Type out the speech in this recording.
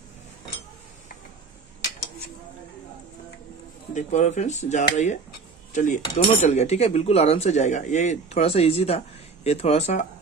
देख पा रहे हो फ्रेंड्स, जा रही है। चलिए दोनों चल गया, ठीक है, बिल्कुल आराम से जाएगा। ये थोड़ा सा इजी था, ये थोड़ा सा।